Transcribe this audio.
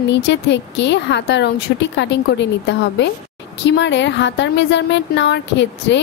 নিচে থেকে হাতার অংশটি কাটিং করে নিতে হবে। খিমারের হাতার মেজারমেন্ট নেওয়ার ক্ষেত্রে